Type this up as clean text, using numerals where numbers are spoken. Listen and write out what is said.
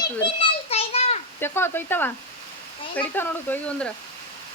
ತೆಕ್ಕೋ, ತೊಯ್ತಾವ, ಕಡಿತಾವ ನೋಡು ತೊಯ್ದು ಅಂದ್ರ.